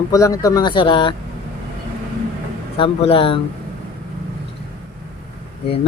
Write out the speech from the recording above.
Sampo lang ito mga sir ha. Sampo lang. Ayan.